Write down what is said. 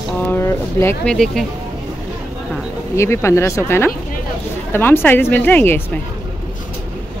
और ब्लैक में देखें, हाँ ये भी 1500 का है ना। तमाम साइजेस मिल जाएंगे इसमें।